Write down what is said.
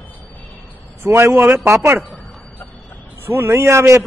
શું આવ્યું હવે? પાપડ. શું નહીં આવે?